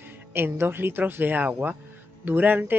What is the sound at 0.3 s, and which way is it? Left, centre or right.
Speech, right.